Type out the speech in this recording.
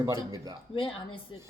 말입니다. 왜 안 했을까?